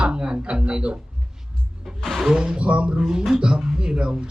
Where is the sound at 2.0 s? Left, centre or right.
Centre.